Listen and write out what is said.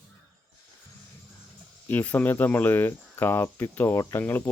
ഈ സമയത്ത് നമ്മൾ കാപ്പിത്തോട്ടങ്ങൾ.